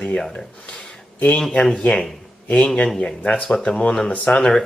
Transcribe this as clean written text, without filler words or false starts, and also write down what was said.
The other. Yin and yang. Yin and yang. That's what the moon and the sun are.